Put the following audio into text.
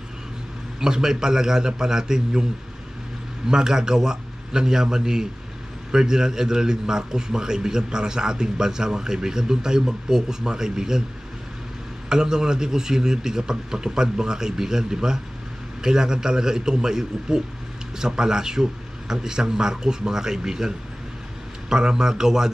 Mas maipalagana pa natin yung magagawa ng yaman ni Ferdinand Edralin Marcos, mga kaibigan, para sa ating bansa, mga kaibigan. Doon tayo mag-focus, mga kaibigan. Alam naman natin kung sino yung tigapagpatupad, mga kaibigan, di ba? Kailangan talaga itong maiupo sa palasyo ang isang Marcos, mga kaibigan, para magawa.